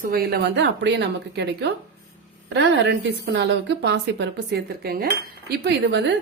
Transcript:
சுவையில வந்து அப்படியே நமக்கு கிடைக்கும். 2 டீஸ்பூன் அளவுக்கு பாசிப்பருப்பு சேர்த்திருக்கேங்க. இப்போ இது வந்து